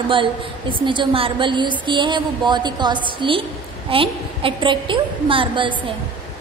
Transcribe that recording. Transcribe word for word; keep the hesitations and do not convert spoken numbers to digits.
Marble, इसमें जो marble use किए हैं वो बहुत ही costly and attractive marbles है।